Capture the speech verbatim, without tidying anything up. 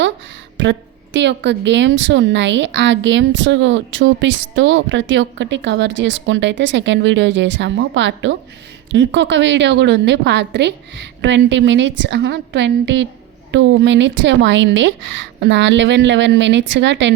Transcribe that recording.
ప్రతి ఒక్క గేమ్స్ ఉన్నాయి. ఆ గేమ్స్ చూపిస్తూ ప్రతి ఒక్కటి కవర్ చేసుకుంటూ అయితే సెకండ్ వీడియో చేసాము, పార్ట్ టూ. ఇంకొక వీడియో కూడా ఉంది, part three. Twenty minutes, twenty two minutes ఏమో అయింది. నా లెవెన్ లెవెన్ మినిట్స్గా టెన్.